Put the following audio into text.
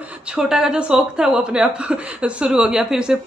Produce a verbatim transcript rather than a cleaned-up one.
छोटा का जो शौक था वो अपने आप शुरू हो गया फिर से।